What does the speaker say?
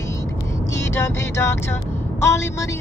E done pay doctor, all the money.